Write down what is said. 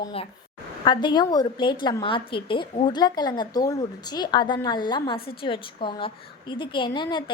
அதையும் ஒரு பிளேட்டில் மாற்றிட்டு உருளைக்கிழங்க தோல் உரித்து அதை நல்லா மசிச்சு வச்சுக்கோங்க. இதுக்கு என்னென்ன